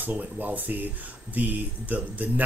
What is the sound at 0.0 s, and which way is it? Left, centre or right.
Speech, right.